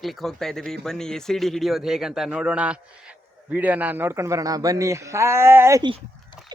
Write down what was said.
Click ಹೋಗ್ತಾ ಇದ್ದೀವಿ. ಬನ್ನಿ, ಸಿಡಿ ಹಿಡಿಯೋದು ಹೇಗಂತ ನೋಡೋಣ. ವಿಡಿಯೋನ ನೋಡ್ಕೊಂಡು ಬರೋಣ ಬನ್ನಿ. ಹಾಯ್.